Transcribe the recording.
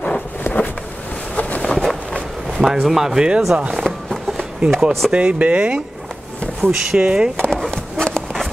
Mais uma vez, ó. Encostei bem, puxei.